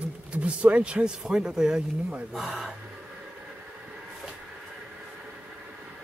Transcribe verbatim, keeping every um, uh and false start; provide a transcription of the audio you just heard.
Du bist so ein scheiß Freund, Alter. Ja, hier nimm, Alter. Mann.